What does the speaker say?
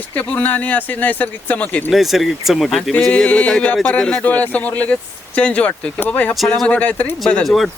पूर्ण आणि अशी नैसर्गिक चमक येते. नैसर्गिक चमक आणि येते, म्हणजे वेगळं काय करायची व्यापाऱ्यांना गरज पडत नाही. डोळ्यासमोर लगेच चेंज वाटतोय की बाबा ह्या फळामध्ये काहीतरी बदल आहे.